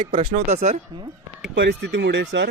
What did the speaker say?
एक प्रश्न होता सर, परिस्थितीमुळे सर.